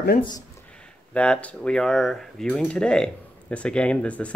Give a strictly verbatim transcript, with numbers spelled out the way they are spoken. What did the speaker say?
Apartments that we are viewing today. This again is the